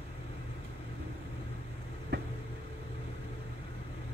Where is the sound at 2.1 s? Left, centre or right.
Right.